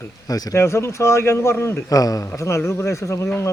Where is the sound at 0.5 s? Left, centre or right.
Left.